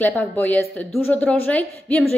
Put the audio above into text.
Sklepach, bo jest dużo drożej. Wiem, że